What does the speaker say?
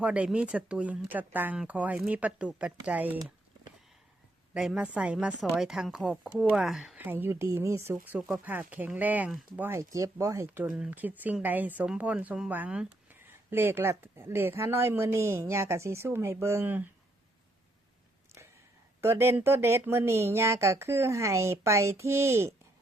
พอได้มีสตุงสตังค์ขอให้มีปัจจุปัจจัย ได้มาใส่มาสอยทางครอบครัวให้อยู่ดีมีสุขสุขภาพแข็งแรงบ่ให้เจ็บบ่ให้จน คิดสิ่งใดให้สมพรสมหวัง เลขละเลขฮานอยมื้อนี้ยากะสิซูมให้เบิง ตัวเด่นตัวเด็ดมื้อนี้ยาก็คือให้ไปที่